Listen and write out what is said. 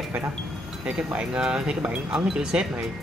Vậy đó. Thì các bạn ấn cái chữ Z này.